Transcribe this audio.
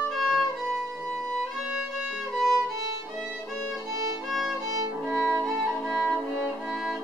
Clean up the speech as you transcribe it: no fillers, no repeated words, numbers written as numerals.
(no speech)